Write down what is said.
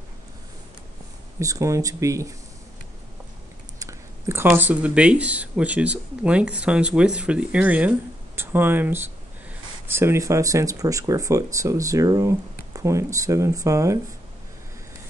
Is going to be the cost of the base, which is length times width for the area, times 75 cents per square foot. So 0.75.